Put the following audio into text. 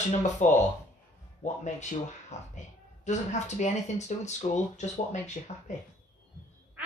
Question number 4. What makes you happy? Doesn't have to be anything to do with school, just what makes you happy.